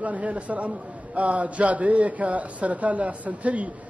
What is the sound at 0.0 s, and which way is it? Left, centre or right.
A man's voice, right.